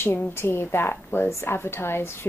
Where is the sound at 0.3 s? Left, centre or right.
Left.